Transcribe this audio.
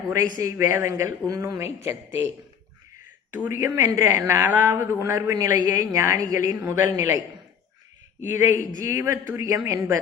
உரைசெய் வேதங்கள் உண்ணுமை சத்தே. துரியம் என்ற நாலாவது உணர்வு நிலையே ஞானிகளின் முதல் நிலை. இதை ஜீவதுரியம் என்பர்.